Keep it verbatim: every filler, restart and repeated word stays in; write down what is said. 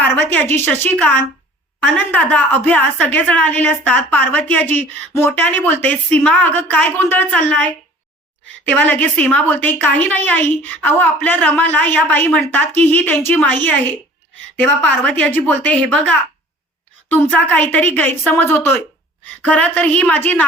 पार्वती आजी, शशिकांत, आनंददादा, अभ्या सगळेजण आलेले असतात. पार्वती आजी मोठ्याने बोलते, सीमा, अगं काय गोंधळ चाललाय? तेव्हा लगेच सीमा बोलते, काही नाही आई, अहो आपल्या रमाला या बाई म्हणतात की ही त्यांची माई आहे. तेव्हा पार्वती आजी बोलते, हे बघा, तुमचा काहीतरी गैरसमज होतोय, खरं तर ही माझी ना.